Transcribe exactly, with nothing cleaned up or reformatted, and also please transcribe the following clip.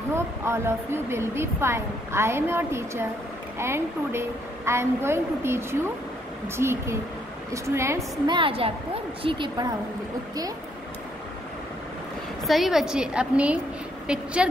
Hope all of you will be fine. I am your teacher and today I am going to teach you G K. Students, मैं आज आपको जी के पढ़ाऊंगी। Okay, सभी बच्चे अपनी picture.